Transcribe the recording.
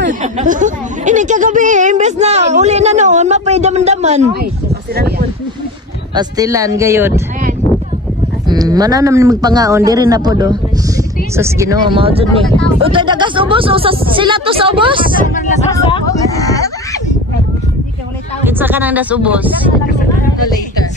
Ini kagabi, imbes na uli na noon, mapay daman-daman. Pastilan gayod. Mana naman magpangaon diri na po do. Sus Ginoo mao jud ni. Uy, dagas ubos o sa sila to sa ubos. Kinsa ka nang das ubos? Later.